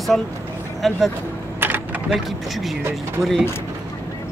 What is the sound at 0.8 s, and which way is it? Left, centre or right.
Speech, centre.